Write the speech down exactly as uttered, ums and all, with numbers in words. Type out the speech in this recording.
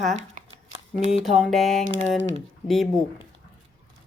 มีทองแดงเงิน ดีบุก